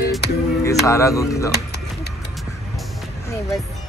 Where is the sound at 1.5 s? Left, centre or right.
Left.